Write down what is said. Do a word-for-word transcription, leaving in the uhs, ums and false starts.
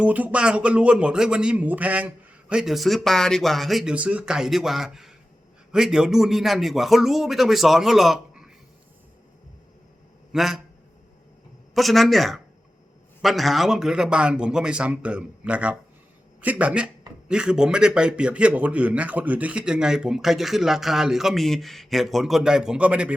ทุกบ้านเขาก็รู้กันหมดเฮ้ยวันนี้หมูแพงเฮ้ยเดี๋ยวซื้อปลาดีกว่าเฮ้ยเดี๋ยวซื้อไก่ดีกว่า เฮ้ยเดี๋ยวนู่นนี่นั่นดีกว่าเขารู้ไม่ต้องไปสอนเขาหรอก นะ เพราะฉะนั้นเนี่ย ปัญหาว่าเกิดรัฐบาลผมก็ไม่ซ้ำเติมนะครับ คิดแบบเนี้ยนี่คือผมไม่ได้ไปเปรียบเทียบกับคนอื่นนะคนอื่นจะคิดยังไง ผมใครจะขึ้นราคาหรือเขามีเหตุผลคนใด ผมก็ไม่ได้ไป